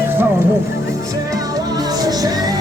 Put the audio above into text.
Chwała Bogu.